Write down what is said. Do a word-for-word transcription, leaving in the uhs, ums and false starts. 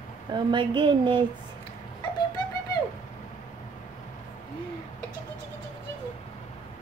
Oh my goodness.